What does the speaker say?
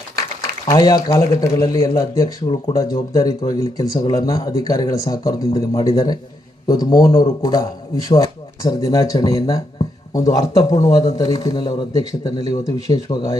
ಆಯಾ ಕಾಲಘಟ್ಟಗಳಲ್ಲಿ ಎಲ್ಲ ಅಧ್ಯಕ್ಷರುಗಳು ಕೂಡ ಜವಾಬ್ದಾರಿಯುತವಾಗಿ ಕೆಲಸಗಳನ್ನು ಅಧಿಕಾರಿಗಳ ಸಹಕಾರದಿಂದ ಮಾಡಿದ್ದಾರೆ. ಇವತ್ತು ಮೋಹನ್ ಅವರು ಕೂಡ ವಿಶ್ವ ಪರಿಸರ ದಿನಾಚರಣೆಯನ್ನು ಒಂದು ಅರ್ಥಪೂರ್ಣವಾದಂಥ ರೀತಿಯಲ್ಲಿ ಅವರ ಅಧ್ಯಕ್ಷತೆಯಲ್ಲಿ ಇವತ್ತು ವಿಶೇಷವಾಗಿ.